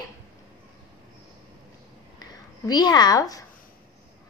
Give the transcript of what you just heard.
We have